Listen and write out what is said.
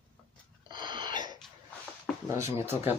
Chyba, że mnie to.